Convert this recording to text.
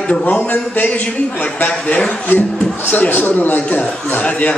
The Roman days, you mean? Like back there? Yeah, sort of like that. Yeah.